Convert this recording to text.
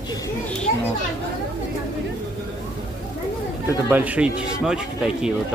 Чеснок. Вот это большие чесночки такие вот.